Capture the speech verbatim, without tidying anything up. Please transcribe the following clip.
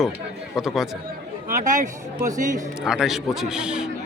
কত কছে? আঠাশ পঁচিশ। আঠাইশ পঁচিশ।